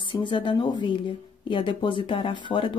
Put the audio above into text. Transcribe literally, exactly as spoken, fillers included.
Cinza da novilha e a depositará fora do